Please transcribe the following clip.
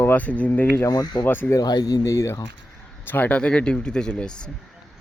প্রবাসী জিন্দেগি কেমন, প্রবাসীদের ভাই জিন্দেগি দেখো। 6টা থেকে ডিউটিতে চলে এসেছে।